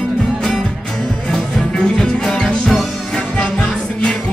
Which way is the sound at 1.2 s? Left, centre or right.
Centre.